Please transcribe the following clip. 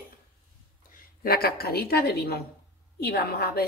La cascarita de limón. Y vamos a